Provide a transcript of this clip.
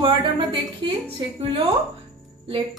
Word আমরা দেখি সেগুলো।